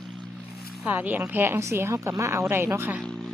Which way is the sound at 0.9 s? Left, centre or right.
Right.